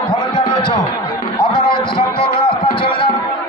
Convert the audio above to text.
Volunteer রয়েছে, আপনারা অতি সত্বর রাস্তায় চলে যান।